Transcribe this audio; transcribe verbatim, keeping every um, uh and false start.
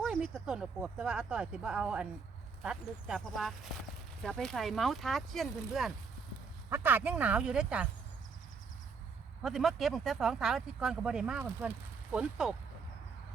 ยมีแต่ต้นอวบๆแต่ว่าอาต่อยสิบ่เอาอันตัดลึกจ้ะเพราะว่า จะไปใส่ Maultaschen เพื่อนๆ อากาศยังหนาวอยู่เด้อจ้ะ พอสิมาเก็บตั้งแต่สองสามอาทิตย์ก่อนก็บ่ได้มาเพื่อนๆฝนตก